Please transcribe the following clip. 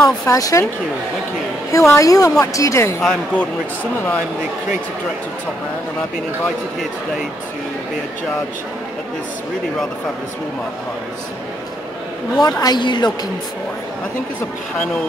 Fashion. Thank you, thank you. Who are you and what do you do? I'm Gordon Richardson and I'm the creative director of Topman, and I've been invited here today to be a judge at this really rather fabulous Woolmark Prize. What are you looking for? I think as a panel